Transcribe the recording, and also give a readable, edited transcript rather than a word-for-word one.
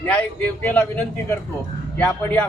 न्याय देवतेला विनंती करतो की आपण या.